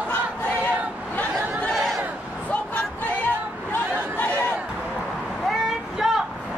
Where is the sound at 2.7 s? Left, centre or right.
Left.